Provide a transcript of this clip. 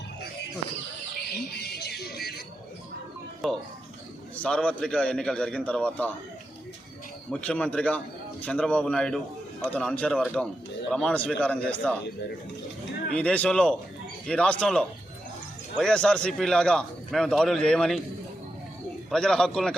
సార్వత్రిక ఎన్నికలు జరిగిన తర్వాత ముఖ్యమంత్రిగా చంద్రబాబు నాయుడు, అతని అనుచర వర్గం ప్రమాణ స్వీకారం చేస్తా, ఈ దేశంలో, ఈ రాష్ట్రంలో వైఎస్ఆర్సీపీ లాగా మేము దాడులు చేయమని, ప్రజల హక్కులను.